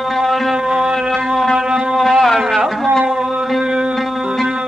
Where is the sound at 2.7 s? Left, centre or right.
Centre.